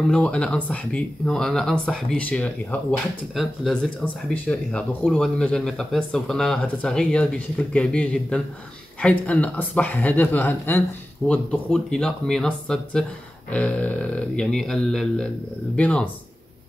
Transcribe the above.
وأنا أنصح بشرائها، وحتى الآن لا زلت أنصح بشرائها. دخولها لمجال الميتافيرس سوف نراها تتغير بشكل كبير جدا، حيث أن أصبح هدفها الآن هو الدخول إلى منصة يعني البينانس.